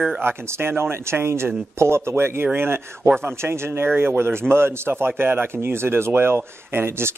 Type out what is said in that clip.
I can stand on it and change and pull up the wet gear in it, or if I'm changing an area where there's mud and stuff like that, I can use it as well, and it just